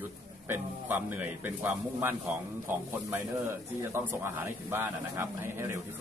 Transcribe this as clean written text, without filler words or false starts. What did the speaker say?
เป็นความเหนื่อยเป็นความมุ่งมั่นของคนไมเนอร์ที่จะต้องส่งอาหารให้ถึงบ้านนะครับให้เร็วที่สุด